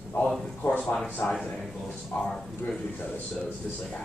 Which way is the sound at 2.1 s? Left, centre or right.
Left.